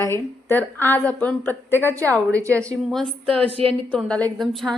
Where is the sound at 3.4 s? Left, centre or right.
Right.